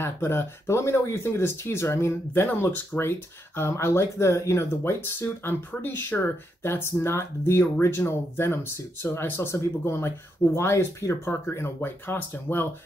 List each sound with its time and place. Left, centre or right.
0.0 s speech: left
9.0 s speech: left